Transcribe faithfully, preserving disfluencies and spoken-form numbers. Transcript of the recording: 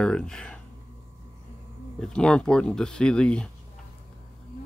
Marriage. It's more important to see the